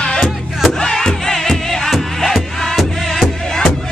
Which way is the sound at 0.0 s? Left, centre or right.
Centre.